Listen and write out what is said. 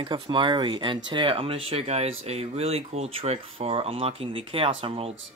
Minecraft Mario, and today I'm going to show you guys a really cool trick for unlocking the Chaos Emeralds.